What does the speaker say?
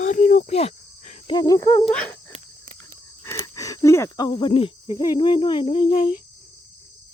พี่นกเพีย แดงยังเครื่องจ้ะ เรียกเอาบัดนี้อยากได้หน่วยน้อยหน่วยใหญ่